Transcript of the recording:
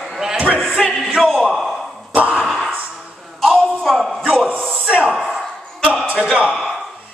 Present your bodies. Offer yourself up to God.